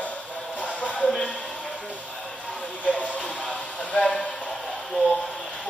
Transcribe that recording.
Come in, and you get and then your.